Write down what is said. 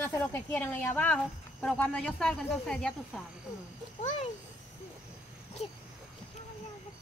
Hacer lo que quieran ahí abajo, pero cuando yo salgo, entonces ya tú sabes cómo es.